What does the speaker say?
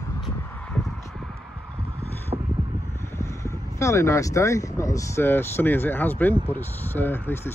Fairly nice day, not as sunny as it has been, but it's at least it's